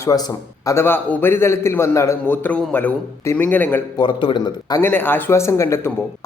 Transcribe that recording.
ആശ്വാസം അഥവാ ഉപരിതലത്തിൽ വന്നാണ് മൂത്രവും മലവും തിമിംഗലങ്ങൾ പുറത്തുവിടുന്നത്. അങ്ങനെ ആശ്വാസം കണ്ടെത്തുമ്പോൾ.